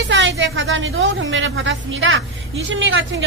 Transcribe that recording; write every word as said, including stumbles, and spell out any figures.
사이즈의 가자미도 경매를 받았습니다. 이십 미 같은 경우.